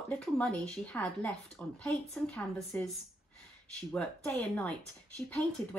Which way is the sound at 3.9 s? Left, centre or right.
Centre.